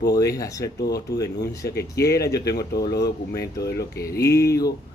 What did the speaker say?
Podés hacer todas tus denuncias que quieras, yo tengo todos los documentos de lo que digo.